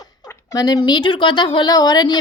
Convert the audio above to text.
মানে মিঠুর কথা হলো ওরে নিয়ে।